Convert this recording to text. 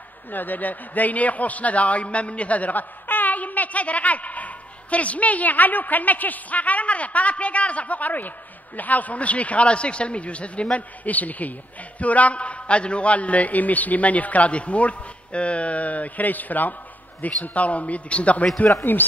D ayen i ixuṣṣen ad aɣeɣ yemma-m-nni taderɣalt. Ah, yemma d taderɣalt. Telzem-iyi, a lukan mačči setḥaɣ ara, ar d aparapluwi ara rẓeɣ f uqerruy-ik. Lḥaṣun, ur slikeɣ ara seg-s almi d-yusa Sliman, isellek-iyi. Tura, ad nuɣal imi Sliman ifker-aɣ di tmurt kra isefra, deg-sen taṛumit, deg-sen taqbaylit, tura.